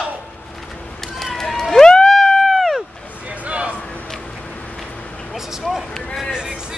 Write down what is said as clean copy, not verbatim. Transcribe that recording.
Woo! What's the score? 3 minutes.